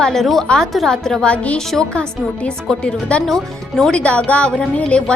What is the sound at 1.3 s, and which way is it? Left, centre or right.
Speech, left.